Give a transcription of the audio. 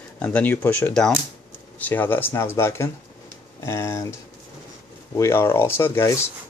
And then you push it down. See how that snaps back in? And we are all set, guys.